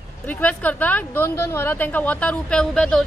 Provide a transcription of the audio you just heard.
Request करता, 2-2 वरां तांकां वतार उबे उबे दवर.